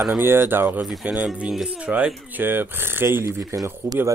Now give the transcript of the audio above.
برنامه در واقع VPN Windscribe که خیلی VPN خوبیه.